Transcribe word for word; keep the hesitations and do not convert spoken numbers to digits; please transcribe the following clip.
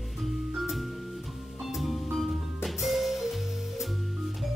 (no speech)